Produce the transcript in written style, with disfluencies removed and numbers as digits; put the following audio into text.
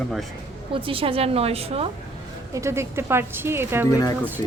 900। 25,900। এটা দেখতে পাচ্ছি, এটা